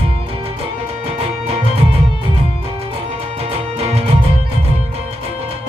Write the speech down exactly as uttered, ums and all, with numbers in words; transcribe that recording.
(no speech)